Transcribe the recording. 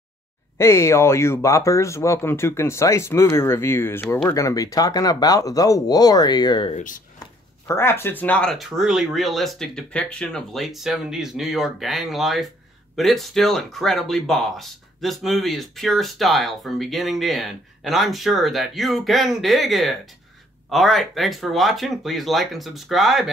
Hey, all you boppers, welcome to Concise Movie Reviews, where we're going to be talking about The Warriors. Perhaps it's not a truly realistic depiction of late 70s New York gang life, but it's still incredibly boss. This movie is pure style from beginning to end, and I'm sure that you can dig it. All right, thanks for watching. Please like and subscribe.